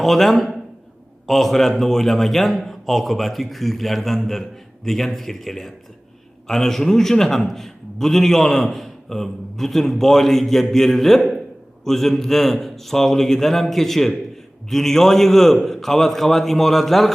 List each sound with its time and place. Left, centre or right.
0.0 s a man's voice: centre